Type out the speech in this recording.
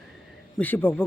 বেশি বকবক।